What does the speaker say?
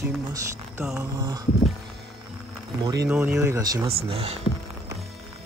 来ました。森の匂いがしますね。